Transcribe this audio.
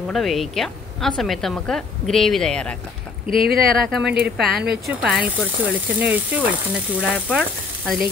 കൂടെ വേവിക്കാം. ആ സമയത്ത് നമുക്ക് ഗ്രേവി തയ്യാറാക്കാം. ഗ്രേവി തയ്യാറാക്കാൻ വേണ്ടി ഒരു പാൻ വെച്ചു. പാനിൽ കുറച്ച് വെളിച്ചെണ്ണ ഒഴിച്ചു. വെളിച്ചെണ്ണ ചൂടായപ്പോൾ അതിലേക്ക്